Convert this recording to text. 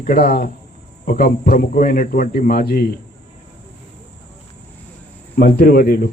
ఇక్కడ ఒక ప్రముఖమైనటువంటి మాజీ మంత్రివర్యులు.